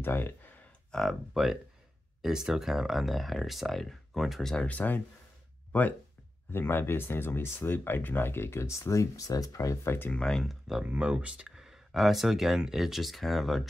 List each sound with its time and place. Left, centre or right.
0.0 s speech: left
0.9 s speech: centre
1.3 s speech: centre
4.6 s speech: left
6.5 s speech: left
10.1 s speech: centre
10.4 s speech: centre
10.8 s speech: right; by 13.7 s centre